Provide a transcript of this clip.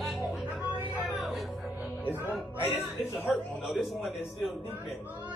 It's one, hey, this a hurt one though. This one that's still deep in.